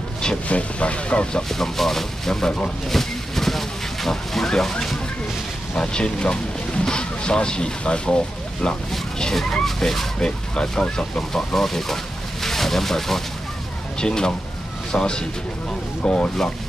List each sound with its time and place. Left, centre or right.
0.5 s speech: left
1.5 s speech: centre
2.9 s a sound: centre
5.8 s speech: left
9.3 s speech: centre
10.2 s speech: left
13.9 s speech: centre